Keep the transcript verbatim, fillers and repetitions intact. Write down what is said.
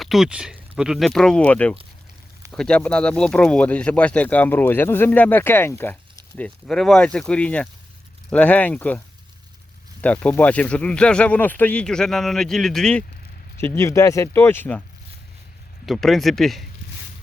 Тут, бо тут не проводив. Хоча б треба було проводити. Бачите, яка амброзія. Ну, земля м'якенька. Де, виривається коріння легенько. Так, побачимо, що тут. Це вже воно стоїть вже на неділі дві, чи днів десять точно. То, в принципі,